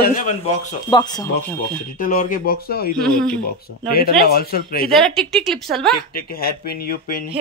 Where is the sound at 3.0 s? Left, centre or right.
Centre.